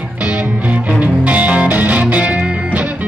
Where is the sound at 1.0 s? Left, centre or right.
Right.